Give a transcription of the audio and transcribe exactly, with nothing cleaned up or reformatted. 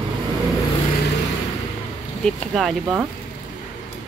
Dipli galiba.